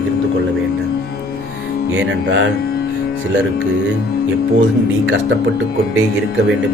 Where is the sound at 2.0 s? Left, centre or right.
Right.